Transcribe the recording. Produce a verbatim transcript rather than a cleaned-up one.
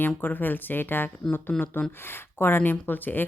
নিয়ম করে ফেলছে, এটা নতুন নতুন কড়া নিয়ম করছে।